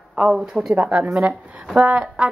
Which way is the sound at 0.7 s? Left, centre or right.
Right.